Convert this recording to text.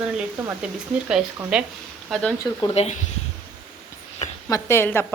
ಇಟ್ಟು ಮತ್ತು ಬಿಸಿನೀರು ಕಾಯಿಸ್ಕೊಂಡೆ, ಅದೊಂಚೂರು ಕುಡಿದೆ. ಮತ್ತೆ ಎಲ್ಲಿ ದಪ್ಪ.